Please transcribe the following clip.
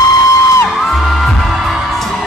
(no speech)